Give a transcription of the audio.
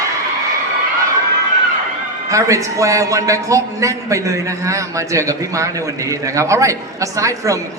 Parade Square One Bangkok แน่นไปเลยนะฮะ มาเจอกับพี่มาร์คในวันนี้นะครับ Alright, aside from